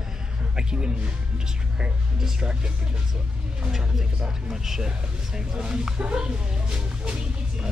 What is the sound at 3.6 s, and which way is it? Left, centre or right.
Speech, centre.